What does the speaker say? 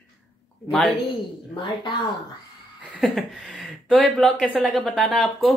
माल्टा। तो ये ब्लॉग कैसा लगा बताना आपको।